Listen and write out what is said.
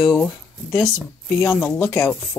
This be on the lookout for.